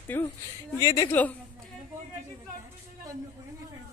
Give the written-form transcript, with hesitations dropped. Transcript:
ये देख लो।